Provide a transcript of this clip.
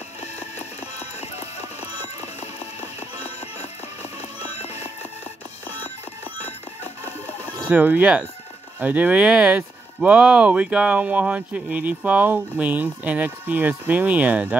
So yes, there it is. Whoa, we got 184 wings and XP experience.